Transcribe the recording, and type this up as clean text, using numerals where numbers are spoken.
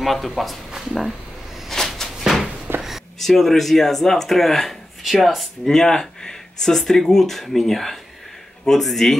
Томатную пасту. Да. Все, друзья, завтра в час дня состригут меня. Вот здесь.